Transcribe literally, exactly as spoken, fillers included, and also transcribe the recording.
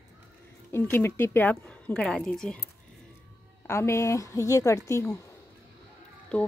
इनकी मिट्टी पे आप गड़ा दीजिए। अब मैं ये करती हूँ तो।